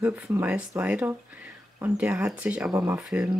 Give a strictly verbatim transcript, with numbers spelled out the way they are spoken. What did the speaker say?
Hüpfen meist weiter. Und der hat sich aber mal filmen.